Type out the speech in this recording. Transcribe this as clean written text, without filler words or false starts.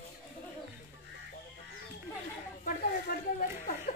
పట్టుకో పట్టుకో పట్టుకో.